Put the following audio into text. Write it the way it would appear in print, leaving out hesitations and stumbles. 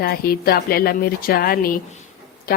आहे. तर आपल्याला मिरच्या आणि.